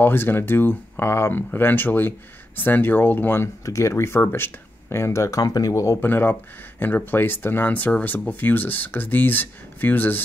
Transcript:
All he's going to do eventually, send your old one to get refurbished, and the company will open it up and replace the non-serviceable fuses, because these fuses